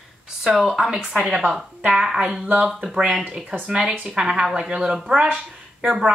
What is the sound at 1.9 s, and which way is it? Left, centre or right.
A woman's voice, centre.